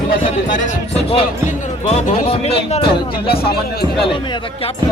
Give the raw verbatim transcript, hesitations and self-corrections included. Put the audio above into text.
दिलासा देणारे सुसज्ज व बहुसुविधायुक्त जिल्हा सामान्य रुग्णालय.